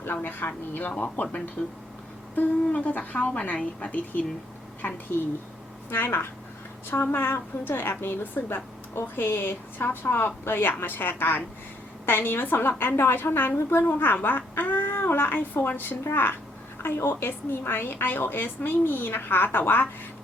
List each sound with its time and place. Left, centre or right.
0.2 s a child's voice: left
0.9 s a woman's voice: left
5.9 s a woman's voice: left